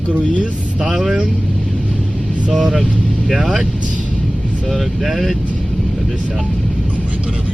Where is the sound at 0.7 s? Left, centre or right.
Centre.